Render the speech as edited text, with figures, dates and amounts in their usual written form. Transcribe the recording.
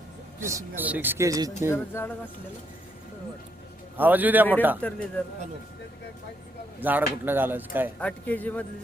6 kg. जरा जाड घातलेलं. आवाज येऊ द्या मोठा. तर जर झाड कुठलं घालायचं काय? 8 kg मधले.